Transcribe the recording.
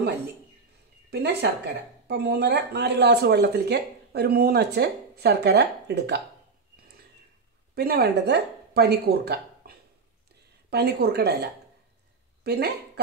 മല്ലി, പിന്നെ ശർക്കര. ഇപ്പം 3.5-4 ഗ്ലാസ് വെള്ളത്തിലേക്ക് ഒരു 3 അച്ച് ശർക്കര എടുക്കാം. പിന്നെ വേണ്ടത് പനിക്കൂർക്ക, പനിക്കൂർക്കയുടെ ഇല, പിന്നെ.